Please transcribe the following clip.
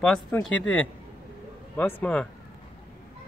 Bastın kedi. Basma.